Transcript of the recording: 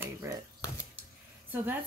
Favorite. So that's